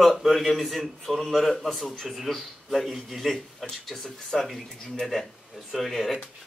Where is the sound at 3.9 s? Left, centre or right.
Centre.